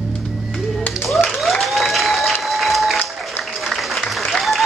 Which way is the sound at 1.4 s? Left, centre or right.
Centre.